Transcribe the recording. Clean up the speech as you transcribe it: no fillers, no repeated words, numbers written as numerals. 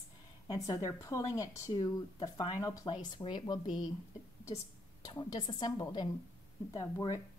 And so they're pulling it to the final place where it will be just disassembled, and the